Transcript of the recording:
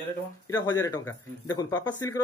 1000 ଟଙ୍କା। ଇଟା 1000 ଟଙ୍କା। ଦେଖୁନ୍, ପାପା ସିଲ୍କର।